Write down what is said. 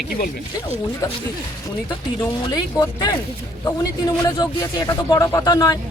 কি বলবেন? উনি তো তৃণমূলেই করতেন, তো উনি তৃণমূলে যোগ দিয়েছে, এটা তো বড় কথা নয়।